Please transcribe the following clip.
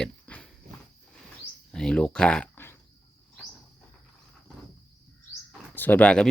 ให้ลูกค้า ส่วนมากก็มี